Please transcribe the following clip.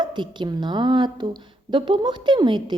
Кімнату, допомогти мити.